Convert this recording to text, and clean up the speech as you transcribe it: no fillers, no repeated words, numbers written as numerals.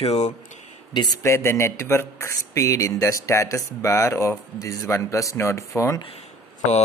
To display the network speed in the status bar of this OnePlus Nord phone. For